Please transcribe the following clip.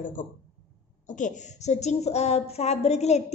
കൊടുക്കും. Okay, switching ഫാബ്രിക്കിൽ എത്തി.